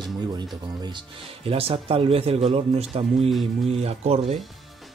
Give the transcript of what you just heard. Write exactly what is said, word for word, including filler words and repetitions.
Es muy bonito, como veis. El asa tal vez el color no está muy, muy acorde.